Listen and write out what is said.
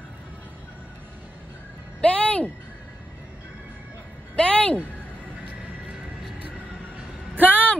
Bang! Bang! Come!